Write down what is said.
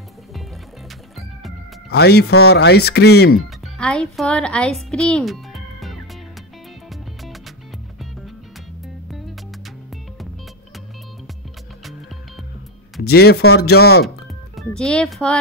I for ice cream. I for ice cream. J for jug. J for